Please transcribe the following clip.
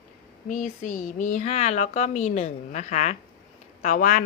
มี 4 มี 5 แล้วก็มี 1 นะคะ แต่ว่า